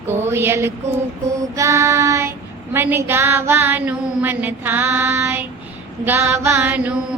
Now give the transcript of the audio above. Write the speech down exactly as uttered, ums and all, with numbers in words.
કોયલ કૂકુ ગાય, મન ગાવાનું મન થાય, ગાવાનું.